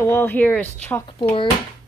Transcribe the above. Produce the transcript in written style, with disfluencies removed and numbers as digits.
The wall here is chalkboard.